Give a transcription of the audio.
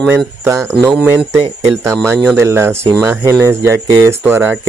aumente el tamaño de las imágenes, ya que esto hará que